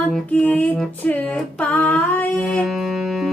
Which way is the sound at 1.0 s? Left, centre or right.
Left.